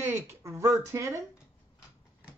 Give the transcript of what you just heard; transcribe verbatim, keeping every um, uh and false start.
Jake Virtanen.